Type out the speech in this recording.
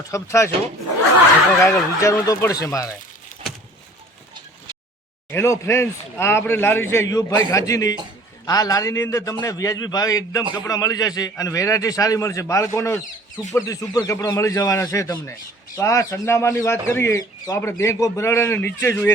ઠપ થાશો તો આગળ વિચારવું તો પડશે મારે. હેલો ફ્રેન્ડ્સ, આ આપણે લારી છે યુગભાઈ ઘાંચીની. આ લારીની અંદર તમને વ્યાજબી ભાવે એકદમ કપડાં મળી જશે અને વેરાયટી સારી મળશે. બાળકોનો સુપરથી સુપર કપડાં મળી જવાના છે તમને. તો આ સરનામાની વાત કરીએ તો આપણે બેંક ઓફ બરોડાની નીચે જ.